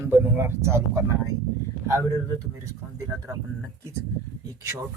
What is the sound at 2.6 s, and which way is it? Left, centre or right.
Speech, right.